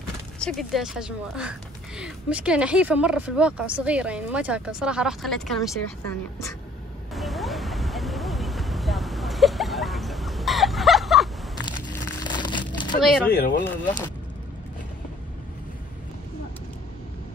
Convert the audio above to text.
شو قديش حجمها؟ مشكلة نحيفة مرة في الواقع وصغيرة يعني ما تاكل صراحة. رحت خليت كرم يشتري واحدة ثانية. صغيرة. صغيرة والله. لا.